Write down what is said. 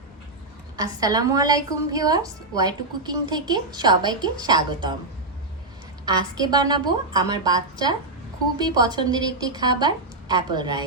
আসসালামু আলাইকুম viewers, Y2 cooking থেকে সবাইকে স্বাগতম। আজকে বানাবো আমার বাচ্চার খুবই পছন্দের একটি খাবার, অ্যাপল রাইস।